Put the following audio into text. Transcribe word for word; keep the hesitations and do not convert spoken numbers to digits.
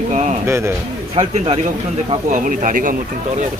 네네. 살 땐 다리가 붙었는데 갖고 와보니 다리가 뭐 좀 떨어져서.